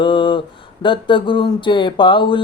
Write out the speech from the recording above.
दत्तगुरूंचे पाऊल.